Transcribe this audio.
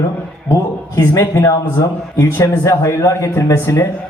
Bu hizmet binamızın ilçemize hayırlar getirmesini.